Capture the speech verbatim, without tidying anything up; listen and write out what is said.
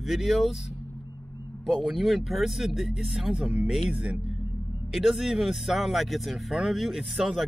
Videos, but when you're in person, it sounds amazing. It doesn't even sound like it's in front of you. It sounds like